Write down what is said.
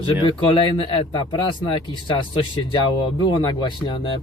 Żeby kolejny etap, raz na jakiś czas coś się działo, było nagłaśniane.